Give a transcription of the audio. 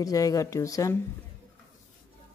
जाएगा ट्यूशन।